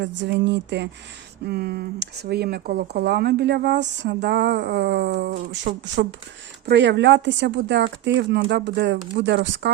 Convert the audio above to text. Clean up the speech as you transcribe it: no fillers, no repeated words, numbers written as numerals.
Дзвеніти своїми колоколами біля вас, да, щоб проявлятися буде активно, да, буде розказувати.